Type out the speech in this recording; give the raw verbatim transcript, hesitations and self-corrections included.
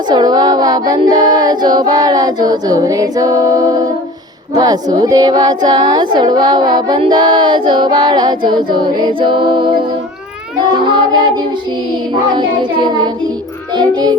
सोडवावा बंद जो बाळा जो जो रे जो. वासुदेवाचा सोडवावा बंद जो बाळा जो जो रे जो. दहाव्या दिवशी भाग्याच्या राती तेथे.